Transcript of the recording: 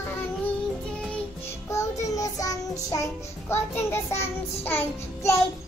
Sunny day, go out in the sunshine, go out in the sunshine, play.